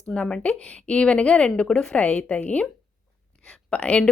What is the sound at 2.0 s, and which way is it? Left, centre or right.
Speech, left.